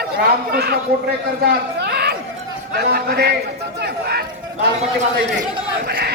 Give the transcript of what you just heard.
रामकृष्ण कोटरे कर्जत, चला आतमध्ये. लाल पट्टी बांधायची.